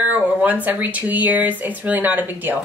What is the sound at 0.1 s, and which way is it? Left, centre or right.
A woman's voice, centre.